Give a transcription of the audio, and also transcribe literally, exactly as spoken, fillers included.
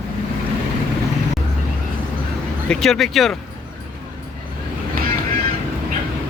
Picture, picture.